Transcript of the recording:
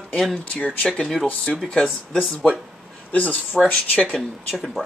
Into your chicken noodle soup, because this is fresh chicken breast.